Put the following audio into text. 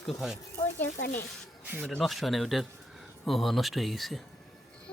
কোথায়? ওই যেখানে। এটা নষ্ট হয় না, ওইটার ও নষ্ট হয়ে গেছে।